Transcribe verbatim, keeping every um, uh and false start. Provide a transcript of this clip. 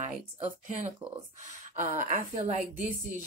Knight of Pentacles. Uh, I feel like this is